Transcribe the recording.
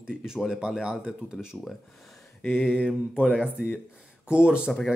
I suoi, le palle alte, tutte le sue. E poi ragazzi, corsa, perché.